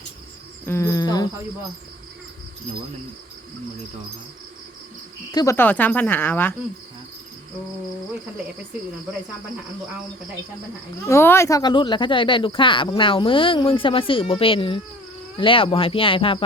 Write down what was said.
ต่อเขาอยู่บ่ หนูว่ามันบ่ได้ต่อเขา คือบ่ต่อ 3,500 วะ โอ้ย คันแหละไปซื้อนั่นบ่ได้ 3,500 บ่เอา มันก็ได้ 3,500 อยู่ โอ้ย เขาก็ຫຼຸดแล้ว เขาจะได้ลูกค้า บักเน่ามึง มึงสมาซื้อบ่เป็น แล้วบ่ให้พี่อ้ายพาไป